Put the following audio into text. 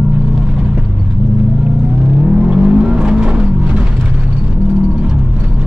(no speech)